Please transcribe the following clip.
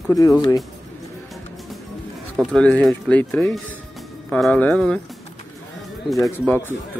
Curioso aí. Os controlezinhos de Play 3, paralelo, né? De Xbox.